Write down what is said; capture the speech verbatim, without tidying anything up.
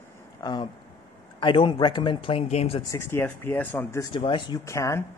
Uh, I don't recommend playing games at sixty F P S on this device. You can.